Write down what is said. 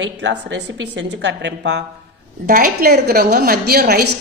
Weight loss recipe செஞ்சு காட்டுறேன்ப்பா. டயட்டில் இருக்கிறவங்க மதியம் ரைஸ்.